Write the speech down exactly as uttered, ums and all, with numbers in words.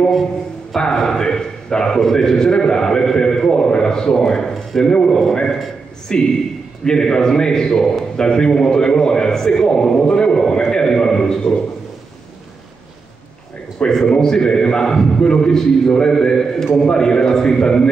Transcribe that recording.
Parte dalla corteccia cerebrale, percorre l'assone del neurone, si viene trasmesso dal primo motoneurone al secondo motoneurone e arriva al muscolo. Ecco, questo non si vede, ma quello che ci dovrebbe comparire è la scritta.